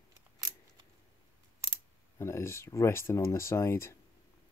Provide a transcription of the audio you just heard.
And it is resting on the side.